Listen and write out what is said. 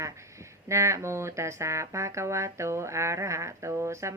Namo tassa bhagavato arahato